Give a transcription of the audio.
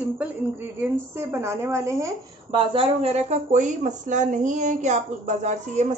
Simple ingredients से बनाने वाले हैं। बाज़ार वगैरह का कोई मसला नहीं है कि आप उस बाज़ार से ये।